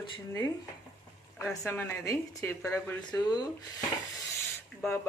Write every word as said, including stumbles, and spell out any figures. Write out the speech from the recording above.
వచ్చింది రసం అనేది, చేపల పులుసు. బాబా.